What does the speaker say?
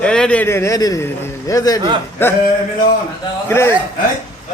Ready ready ready ready ready. কিরে?